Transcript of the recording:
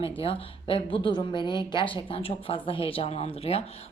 Ediyor ve bu durum beni gerçekten çok fazla heyecanlandırıyor.